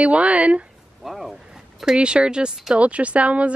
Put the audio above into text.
One. Wow. Pretty sure just the ultrasound was